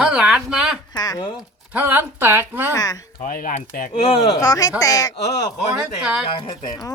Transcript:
ถ้าหลานนะ ค่ะ เออ ถ้าหลานแตกนะ ค่ะ ขอให้ร้านแตก เออ ขอให้แตก เออ ขอให้แตก อยากให้แตก